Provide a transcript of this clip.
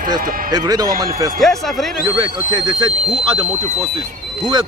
Manifesto. Have you read our manifesto? Yes, I've read it. You read. Okay, they said, who are the motive forces? Who have